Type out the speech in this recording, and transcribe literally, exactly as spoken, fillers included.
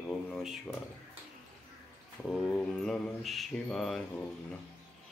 ओम नमः शिवाय, ओम नमः शिवाय, ओम नमः.